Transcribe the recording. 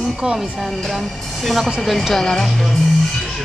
Mi sembra, una cosa del genere.